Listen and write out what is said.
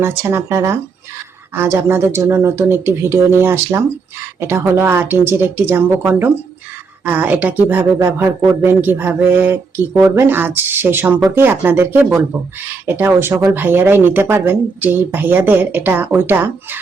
আছেন আপনারা? আজ আপনাদের জন্য নতুন একটি ভিডিও নিয়ে আসলাম। এটা হলো 8 ইঞ্চির একটি জাম্বো কন্ডম। এটা কিভাবে ব্যবহার করবেন, কিভাবে কি করবেন, আজ সেই সম্পর্কেই আপনাদেরকে বলবো। এটা ওই সকল ভাইয়ারাই নিতে পারবেন যেই ভাইয়াদের এটা ওইটা।